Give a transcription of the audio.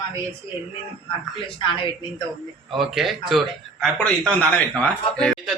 వేసి ఎన్ని అటుకులు వేసి నానబెట్టిన ఇంత ఉంది. ఓకే, అప్పుడు ఇంత నానబెట్టినావా? ఇంత.